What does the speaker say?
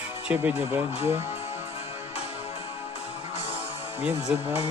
Ciebie nie będzie. Między nami.